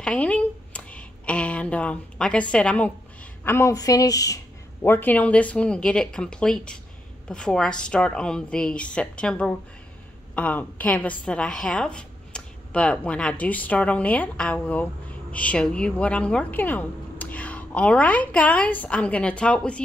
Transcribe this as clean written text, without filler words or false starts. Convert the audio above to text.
Painting. And like I said, I'm gonna finish working on this one and get it complete before I start on the September canvas that I have. But when I do start on it, I will show you what I'm working on. All right, guys, I'm going to talk with you.